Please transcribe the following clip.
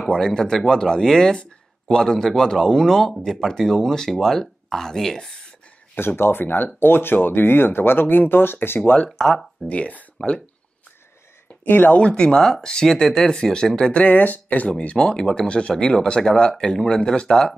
40 entre 4 a 10, 4 entre 4 a 1, 10 partido 1 es igual a 10. Resultado final, 8 dividido entre 4 quintos es igual a 10, ¿vale? Y la última, 7 tercios entre 3, es lo mismo, igual que hemos hecho aquí, lo que pasa es que ahora el número entero está